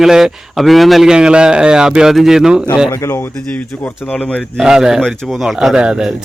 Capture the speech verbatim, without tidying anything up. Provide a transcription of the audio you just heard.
ഞങ്ങള് അഭിമാനം നൽകി ഞങ്ങളെ ഏ, അഭിവാദ്യം ചെയ്യുന്നു. നമ്മളൊക്കെ ലോകത്ത് ജീവിച്ച് കുറച്ച് നാൾ മരിച്ചു മരിച്ചു പോകുന്ന ആൾക്കാർ. അതെ അതെ.